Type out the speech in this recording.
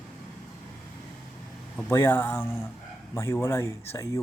Pabayaang mahiwalay sa iyo.